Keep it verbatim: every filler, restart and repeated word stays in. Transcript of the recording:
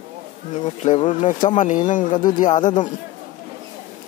Flavor ꯆꯞ ꯃꯥꯟꯅꯩ ꯅꯪ ꯑꯗꯨꯗꯤ ꯑꯥꯗ ꯑꯗꯨꯝ।